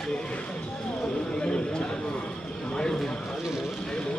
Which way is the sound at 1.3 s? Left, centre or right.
Left.